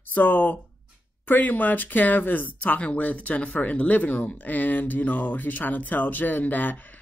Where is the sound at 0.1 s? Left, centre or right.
Left.